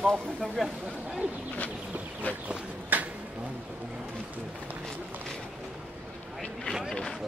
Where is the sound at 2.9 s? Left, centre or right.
Right.